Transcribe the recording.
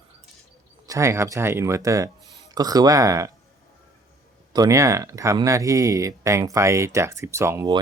ใช่ครับใช่อินเวอร์เตอร์ก็คือว่า ตัวเนี้ยทำหน้าที่แปลงไฟจาก 12 โวลต์